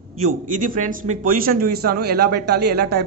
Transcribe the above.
U. ఇది friends మీకు position చూపిస్తాను, ఎలా పెట్టాలి, ఎలా టైప్.